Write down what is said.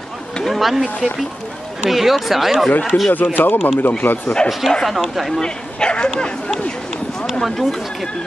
Ein Mann mit Käppi? Der Georg ist ja einfach. Ja, ich bin ja sonst auch immer mit am Platz. Steht dann auch da immer. Immer ein dunkles Käppi.